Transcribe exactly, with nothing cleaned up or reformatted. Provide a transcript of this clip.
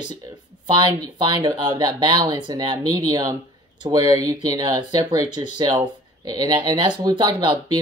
Find, find a, uh, that balance and that medium to where you can, uh, separate yourself. And that, and that's what we've talked about, being